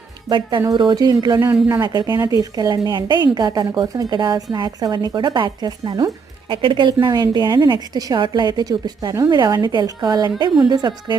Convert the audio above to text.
But తను రోజు ఇంట్లోనే ఉంటున్నాం, ఎక్కడికైనా తీసుకెళ్ళండి అంటే ఇంకా తన కోసం ఇక్కడ స్నాక్స్ అవన్నీ కూడా ప్యాక్ చేస్తున్నాను. ఎక్కడికి వెళ్తున్నాం ఏంటి అనేది నెక్స్ట్ షార్ట్లో అయితే చూపిస్తాను. మీరు అవన్నీ తెలుసుకోవాలంటే ముందు సబ్స్క్రైబ్.